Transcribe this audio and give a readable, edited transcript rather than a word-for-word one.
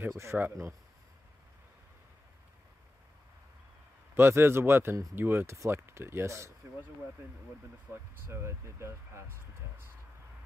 Hit with shrapnel. But if it is a weapon, you would have deflected it, yes? Right. If it was a weapon, it would have been deflected, so it does pass the test.